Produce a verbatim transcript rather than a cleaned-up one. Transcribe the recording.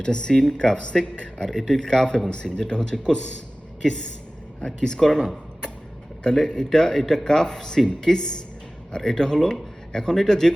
এটা scene calf sick, আর এটি calf এবং সিন, যেটা হচ্ছে কুস, কিস। হ্যাঁ, কিস করে না? তাহলে এটা এটা calf scene kiss, আর এটা হলো এখন এটা যে।